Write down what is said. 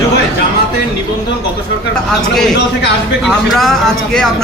ভাই, জামাতের নিবন্ধন গত সরকার আজকে দল থেকে আসবে কিনা? আমরা আজকে।